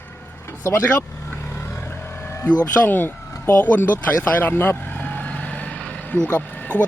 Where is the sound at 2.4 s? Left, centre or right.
Left.